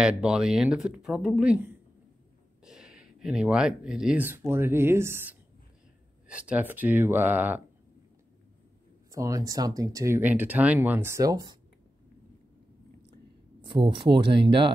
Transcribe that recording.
By the end of it, probably. Anyway, it is what it is. Just have to find something to entertain oneself for 14 days.